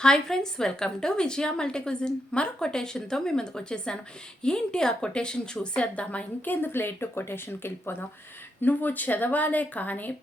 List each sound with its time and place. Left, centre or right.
0.0 s a woman's voice: centre; by 6.2 s left
6.4 s speech: left
8.6 s speech: left